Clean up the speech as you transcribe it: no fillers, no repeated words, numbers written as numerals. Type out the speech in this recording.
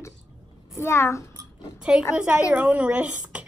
Yeah. Take this at your own risk.